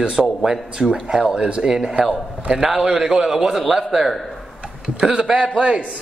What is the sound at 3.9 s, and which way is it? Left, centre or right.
Speech, centre.